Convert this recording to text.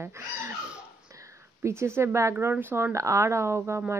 पीछे से background sound आ रहा होगा। हमारे।